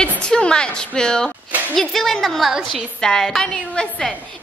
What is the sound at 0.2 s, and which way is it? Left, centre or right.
A child's voice, centre.